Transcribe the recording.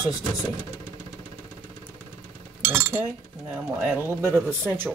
Consistency. Okay, now I'm going to add a little bit of essential